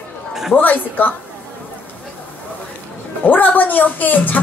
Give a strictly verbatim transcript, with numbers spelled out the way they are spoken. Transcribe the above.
뭐가 있을까? 오라버니 어깨에 잡.